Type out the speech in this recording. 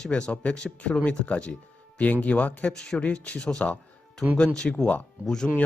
10에서 110km까지 비행기와 캡슐이 치솟아 둥근 지구와 무중력.